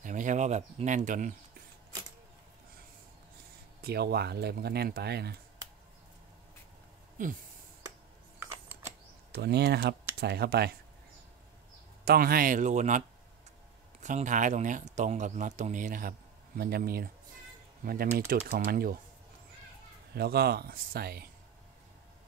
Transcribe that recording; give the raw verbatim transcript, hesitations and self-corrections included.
แต่ไม่ใช่ว่าแบบแน่นจน เกลียวหวานเลยมันก็แน่นไปนะ ตัวนี้นะครับใส่เข้าไป ต้องให้รูน็อต ข้างท้ายตรงนี้ตรงกับน็อตตรงนี้นะครับมันจะมี มันจะมีจุดของมันอยู่ แล้วก็ใส่